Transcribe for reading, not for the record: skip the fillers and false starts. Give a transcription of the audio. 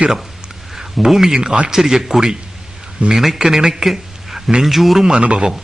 பூமியின் ஆச்சரியக்குறி. நினைக்க நினைக்க நெஞ்சூறும் அனுபவம்.